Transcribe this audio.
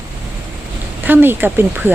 ทางนี้ก็เป็นเผื